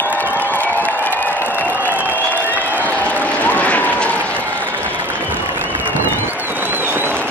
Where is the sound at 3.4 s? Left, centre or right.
Left.